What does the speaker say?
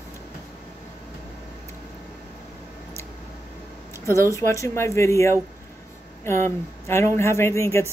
For those watching my video, I don't have anything against